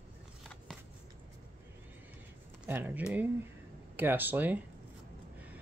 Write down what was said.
Energy, Gastly.